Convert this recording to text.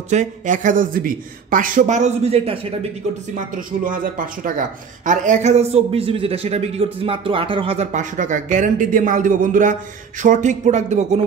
হচ্ছে 1000 GB. 512 GB যেটা সেটা বিক্রি করতেছি মাত্র 16,500 টাকা। আর 1024 জিবি যেটা সেটা বিক্রি করতেছি মাত্র 18,500 টাকা। গ্যারান্টি দিয়ে মাল দিব বন্ধুরা, সঠিক প্রোডাক্ট দেবো, কোনো।